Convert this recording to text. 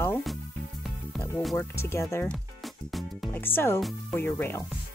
That will work together like so for your rail.